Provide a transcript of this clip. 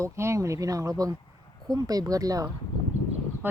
ตกแฮงมื้อนี้พี่น้องเราเบิ่งคุ้มไปเบิดแล้ว